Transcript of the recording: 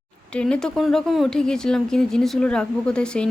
ট্রেনে তো কোনো রকমে উঠে গিয়েছিলাম, কিন্তু জিনিসগুলো রাখবো কোথায় সেই।